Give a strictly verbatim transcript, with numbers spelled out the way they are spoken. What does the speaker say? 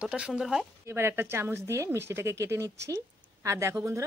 কতটা সুন্দর হয়। এবার একটা চামচ দিয়ে মিষ্টিটাকে কেটে নিচ্ছি। আর দেখো বন্ধুরা।